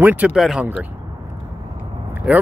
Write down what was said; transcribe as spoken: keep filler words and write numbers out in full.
Went to bed hungry.